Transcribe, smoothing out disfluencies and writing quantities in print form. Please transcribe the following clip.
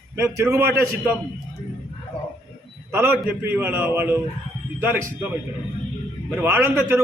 మేము తిరుగుబాటే సిద్ధం తలో చెప్పి వాళ్ళు యుద్ధానికి సిద్ధమవుతున్నారు. మరి వాళ్ళంతా.